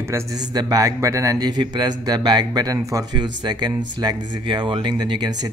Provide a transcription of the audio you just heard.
Press this is the back button, and if you press the back button for few seconds like this, if you are holding, then you can see